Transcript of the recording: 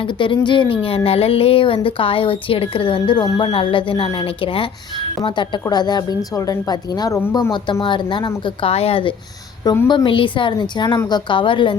எனக்கு தெரிஞ்சு நீங்கள் நிழல்லே வந்து காய வச்சு எடுக்கிறது வந்து ரொம்ப நல்லதுன்னு நான் நினைக்கிறேன். மொத்தமாக தட்டக்கூடாது அப்படின்னு சொல்கிறேன்னு பார்த்தீங்கன்னா, ரொம்ப மொத்தமாக இருந்தால் நமக்கு காயாது. ரொம்ப மெல்லிசாக இருந்துச்சுன்னா நமக்கு கவர்லேருந்து.